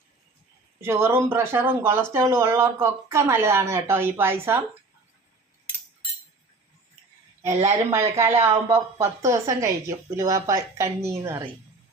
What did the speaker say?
ഷുഗറും പ്രഷറും കൊളസ്ട്രോളും ഉള്ളവർക്കൊക്കെ നല്ലതാണ് കേട്ടോ ഈ പായസം. എല്ലാവരും മഴക്കാലം ആകുമ്പോൾ 10 ദിവസം കഴിക്കും ഉലുവാ കഞ്ഞി എന്ന് പറയും.